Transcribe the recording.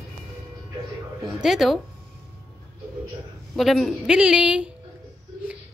दे दो। बोलो बिल्ली।